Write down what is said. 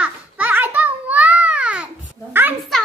But I don't want. I'm so.